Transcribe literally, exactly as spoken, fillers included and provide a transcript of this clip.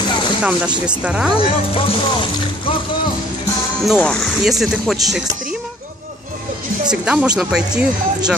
Там наш ресторан. Но если ты хочешь экстрима, всегда можно пойти в джакузи.